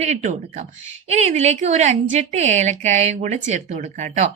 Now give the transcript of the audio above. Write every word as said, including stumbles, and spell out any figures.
ഇട്ട് കൊടുക്കാം. ഇനി ഇതിലേക്ക് ഒരു അഞ്ചെട്ട് ഏലക്കായും കൂടെ ചേർത്ത് കൊടുക്കാം കേട്ടോ.